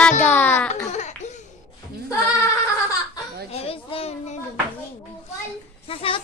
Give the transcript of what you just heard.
Aga. Sasagot.